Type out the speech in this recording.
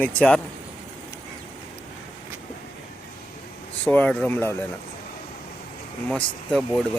4 16 drum लावल्यानं मस्त बोट.